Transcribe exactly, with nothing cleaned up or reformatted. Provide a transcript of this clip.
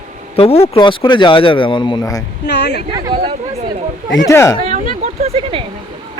তবুও ক্রস করে যাওয়া যাবে আমার মনে হয়। না না, এইটা অনেক গর্ত আছে এখানে।